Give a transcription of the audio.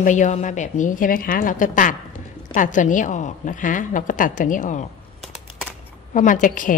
มายอมาแบบนี้ใช่ไหมคะเราจะตัดส่วนนี้ออกนะคะเราก็ตัดส่วนนี้ออก เพราะมันจะแข็ง